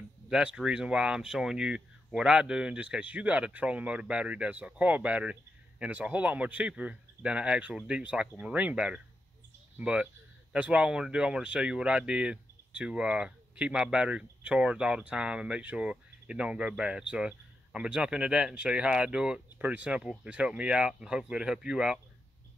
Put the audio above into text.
That's the reason why I'm showing you what I do, in just case you got a trolling motor battery that's a car battery, and it's a whole lot more cheaper than an actual deep cycle marine battery. But that's what I want to do. I want to show you what I did to keep my battery charged all the time and make sure it don't go bad. So I'm gonna jump into that and show you how I do it. It's pretty simple. It's helped me out, and hopefully it'll help you out.